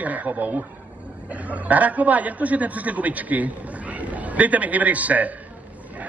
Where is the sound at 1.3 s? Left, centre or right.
Right.